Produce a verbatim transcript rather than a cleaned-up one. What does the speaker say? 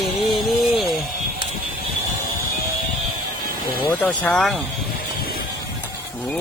นี่นี่ โอ้โห เจ้าช้าง โอ้